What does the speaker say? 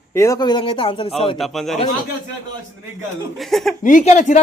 ఏదో ఒక విధంగా అయితే ఆన్సర్ ఇస్తాను. తప్పనిసరి. నీకైనా చిరాకు.